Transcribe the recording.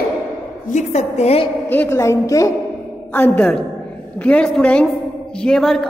लिख सकते हैं एक लाइन के अंदर। डियर स्टूडेंट्स, ये वर्क।